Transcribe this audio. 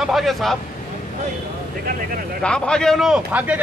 भागे साहब, कहाँ भागे उन्होंने? भागे।